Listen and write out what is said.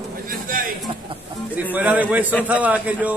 Si fuera de hueso estaba aquello.